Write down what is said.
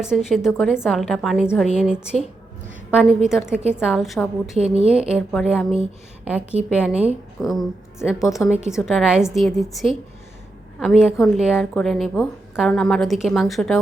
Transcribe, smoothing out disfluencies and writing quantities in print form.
সিদ্ধ করে চালটা পানি ঝরিয়ে নিচ্ছি। পানির ভিতর থেকে চাল সব উঠিয়ে নিয়ে এরপরে আমি একই প্যানে প্রথমে কিছুটা রাইস দিয়ে দিচ্ছি। আমি এখন লেয়ার করে নেব, কারণ আমার ওদিকে মাংসটাও।